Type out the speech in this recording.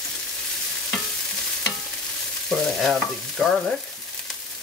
We're going to add the garlic.